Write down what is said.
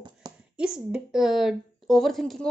इस over thinking को।